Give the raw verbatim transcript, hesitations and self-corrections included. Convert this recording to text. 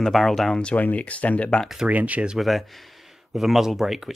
The barrel down to only extend it back three inches with a with a muzzle brake, which